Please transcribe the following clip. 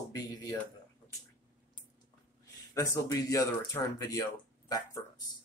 This will be the other return video back for us.